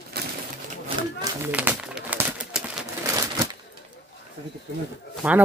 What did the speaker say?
معانا.